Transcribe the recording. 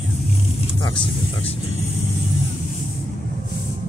Так себе, так себе.